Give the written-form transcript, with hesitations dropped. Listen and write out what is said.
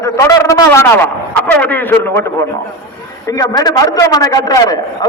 அது தொடரணுமா வேணாவா? அப்ப உதயசூரியன் ஓட்டு போடணும். இங்க மருத்துவமனை கட்டுறாரு.